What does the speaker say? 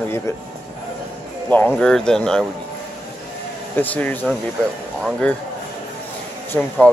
Be a bit longer than I would. This video is going to be a bit longer. So I'm probably